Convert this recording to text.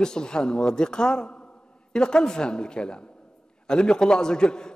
Subḥanahu ɣ-d-iqqar, ilaq ad nefhem lkalam. ألم يقل الله عز وجل: